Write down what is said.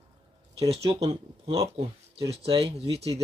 Через цю кнопку, через цей, звідси йде.